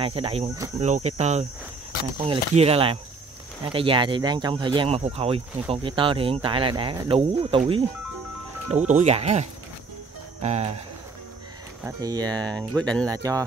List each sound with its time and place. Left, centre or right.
0.0 s speech: centre
8.8 s speech: centre
11.8 s speech: centre
12.7 s speech: centre
13.0 s speech: centre